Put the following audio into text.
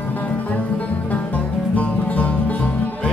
(no speech)